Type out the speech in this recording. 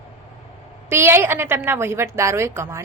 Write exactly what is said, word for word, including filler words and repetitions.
PI અને તેમના વહીવટદારોએ કમાણી.